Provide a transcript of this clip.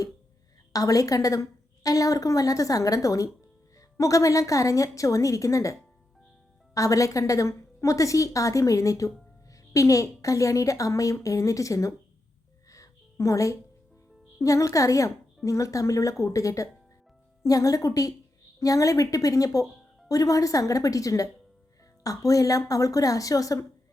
അവളെ കണ്ടതും എല്ലാവർക്കും വല്ലാത്ത സങ്കടം തോന്നി. മുഖമെല്ലാം കരഞ്ഞ് ചുവന്നിരിക്കുന്നുണ്ട്. അവളെ കണ്ടതും മുത്തശ്ശി ആദ്യം എഴുന്നേറ്റു. പിന്നെ കല്യാണിയുടെ അമ്മയും എഴുന്നേറ്റ് ചെന്നു. മോളെ, ഞങ്ങൾക്കറിയാം നിങ്ങൾ തമ്മിലുള്ള കൂട്ടുകെട്ട്. ഞങ്ങളുടെ കുട്ടി ഞങ്ങളെ വിട്ടു പിരിഞ്ഞപ്പോൾ ഒരുപാട് സങ്കടപ്പെട്ടിട്ടുണ്ട്. അപ്പോഴെല്ലാം അവൾക്കൊരാശ്വാസം.